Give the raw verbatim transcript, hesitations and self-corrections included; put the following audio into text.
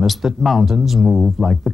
That mountains move like the